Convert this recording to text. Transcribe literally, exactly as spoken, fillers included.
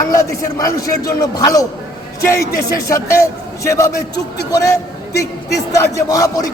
বাংলাদেশের মানুষের জন্য ভালো, সেই দেশের সাথে সেভাবে চুক্তি করে তিস্তার যে মহাপরি।